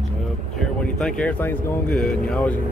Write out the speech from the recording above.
So here, when you think everything's going good, and you always